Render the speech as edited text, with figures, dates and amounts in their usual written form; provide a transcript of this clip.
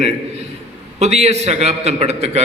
புதிய சகாப்தம் படத்துக்காக.